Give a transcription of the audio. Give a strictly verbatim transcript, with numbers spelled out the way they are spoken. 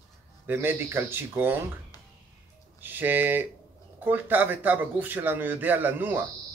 ב medical צ'יגונג, שכל תא ותא בגוף שלנו יודע לנוע.